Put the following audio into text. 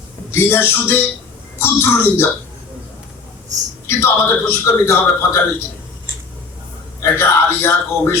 বিনা সুদে ক্ষুদ্র ঋণ দেওয়া, কিন্তু আমাদের প্রশিক্ষণ নিতে হবে 45 দিন। একটা আরিয়া কৌমি।